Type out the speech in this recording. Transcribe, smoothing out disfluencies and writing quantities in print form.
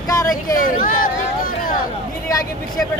ಸರ್ಕಾರಕ್ಕೆ ನೀರಿಗಾಗಿ ಭಿಕ್ಷೆ.